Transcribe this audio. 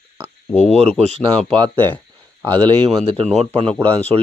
ஒவ்வொரு கொஷினாக பார்த்தேன். அதுலேயும் வந்துட்டு நோட் பண்ணக்கூடாதுன்னு சொல்லி.